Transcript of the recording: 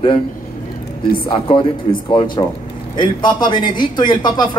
Them is according to his culture. El Papa Benedicto y el Papa.